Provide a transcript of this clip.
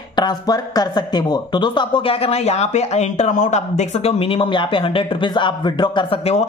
Transfer कर सकते हो। तो दोस्तों आपको क्या करना है, यहाँ पे एंटर अमाउंट आप देख सकते हो, मिनिमम यहाँ पे 100 रुपीज आप विड्रॉ कर सकते हो।